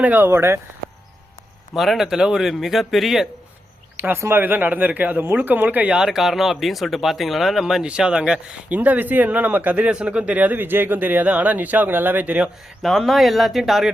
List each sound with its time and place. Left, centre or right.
0.0 s speech: right
0.3 s speech: right
1.7 s speech: centre
4.3 s speech: right
5.9 s speech: centre
7.9 s speech: centre
8.7 s speech: right
9.9 s speech: right
12.2 s speech: right
12.8 s speech: centre